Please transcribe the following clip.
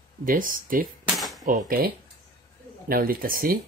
This tip. Okay. Now let us see.